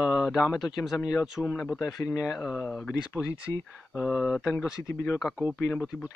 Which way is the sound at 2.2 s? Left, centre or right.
Centre.